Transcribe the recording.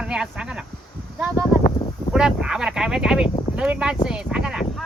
नाही आज सांगा ना. जा बघा. कुठं आम्हाला काय माहिती, आम्ही नवीन माणसं आहे, सांगा ना.